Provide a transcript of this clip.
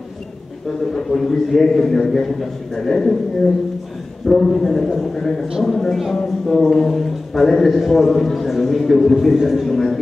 Τότε ο προπονητής διέκρινε ότι έχω κάποιο ταλέντο και πρότεινε μετά από κανένα χρόνο να πάω στο Παλέ Σπορ στη Θεσσαλονίκη, όπου υπήρχαν σωματεία.